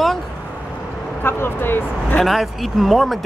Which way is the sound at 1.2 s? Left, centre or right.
Left.